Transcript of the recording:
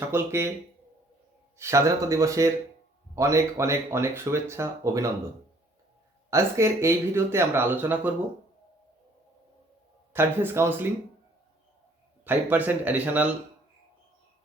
সকলকে স্বাধীনতা দিবসের অনেক অনেক অনেক শুভেচ্ছা, অভিনন্দন। আজকের এই ভিডিওতে আমরা আলোচনা করব third phase counselling, 5% additional।